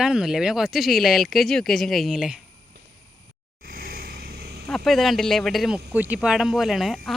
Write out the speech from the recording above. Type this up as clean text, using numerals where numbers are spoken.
ഞാനൊന്നുമില്ല, പിന്നെ കുറച്ച് ശീലം LKG UKG കഴിഞ്ഞില്ലേ. അപ്പോൾ ഇത് കണ്ടില്ലേ, ഇവിടെ ഒരു മുക്കൂറ്റിപ്പാടം പോലെയാണ്. ആ.